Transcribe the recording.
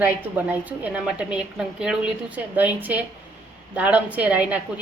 રાયતું બનાવીશું. એના માટે મેં એક નંગ કેળું લીધું છે, દહીં છે, દાડમ છે, રાઈના કુરિયા.